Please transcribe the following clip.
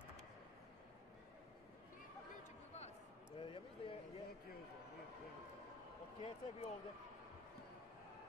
Ključek od vas. Ja mislim da je Od Keca je bio ovde.